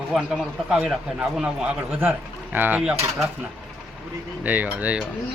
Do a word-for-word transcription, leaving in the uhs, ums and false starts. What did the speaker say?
ભગવાન તમારું ટકાવી રાખે અને આવું ને આવું આગળ વધારે હા. એવી આપણી પ્રાર્થના. જય હો, જય હો.